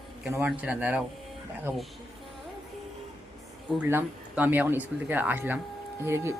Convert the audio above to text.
কেন বানাচ্ছে না, দাঁড়াও দেখাবো। উঠলাম তো আমি এখন স্কুল থেকে আসলাম, এসে দেখি।